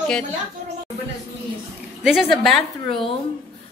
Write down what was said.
Good. This is the bathroom.